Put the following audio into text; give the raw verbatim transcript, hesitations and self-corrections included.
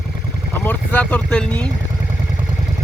Amortyzator tylni.